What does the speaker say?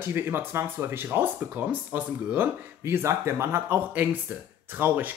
Immer zwangsläufig rausbekommst aus dem Gehirn. Wie gesagt, der Mann hat auch Ängste, Traurigkeit.